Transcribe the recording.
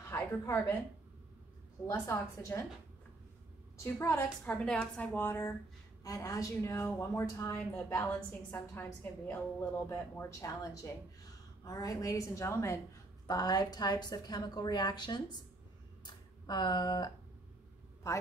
Hydrocarbon plus oxygen, two products, carbon dioxide, water. And as you know, one more time, the balancing sometimes can be a little bit more challenging. All right, ladies and gentlemen, 5 types of chemical reactions. 5